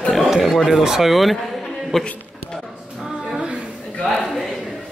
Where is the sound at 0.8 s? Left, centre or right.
Centre.